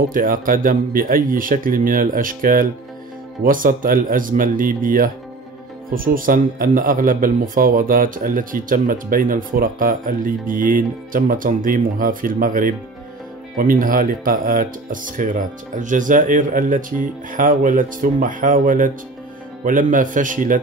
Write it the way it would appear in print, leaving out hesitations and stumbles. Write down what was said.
موطئ قدم بأي شكل من الأشكال وسط الأزمة الليبية، خصوصا أن أغلب المفاوضات التي تمت بين الفرقاء الليبيين تم تنظيمها في المغرب، ومنها لقاءات الصخيرات. الجزائر التي حاولت ثم حاولت ولما فشلت.